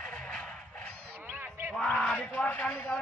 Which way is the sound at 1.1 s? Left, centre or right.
Right.